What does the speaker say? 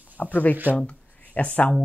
Aproveitando essa